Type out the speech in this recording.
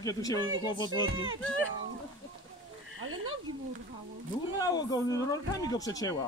Jakie tu się chłop odwodnił. Ale nogi mu urwało. No urwało go, rolkami go przecięła.